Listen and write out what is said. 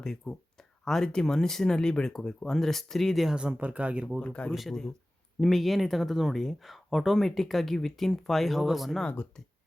ಬೇಕು. ಆ ರೀತಿ ಮನಸ್ಸಿನಲ್ಲಿ ಬೆಳ್ಕೋಬೇಕು. ಅಂದರೆ ಸ್ತ್ರೀ ದೇಹ ಸಂಪರ್ಕ ಆಗಿರ್ಬೋದು, ಪುರುಷ ದೇಹ, ನಿಮಗೇನಿರ್ತಕ್ಕಂಥದ್ದು ನೋಡಿ, ಆಟೋಮೆಟಿಕ್ಕಾಗಿ ವಿತಿನ್ 5 ಅವರ್ಸನ್ನು ಆಗುತ್ತೆ.